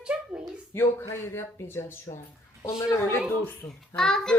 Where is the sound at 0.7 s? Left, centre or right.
Left.